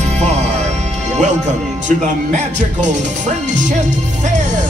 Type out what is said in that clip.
Far. Welcome to the magical Friendship Fair.